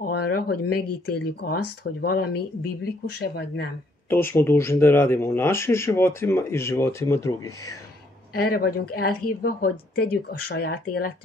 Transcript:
Arra, hogy megítéljük azt, hogy valami biblikus-e vagy nem. To smo dužni da radimo u našim životima i životima drugih. Erre vagyunk elhívva, hogy tegyük a saját.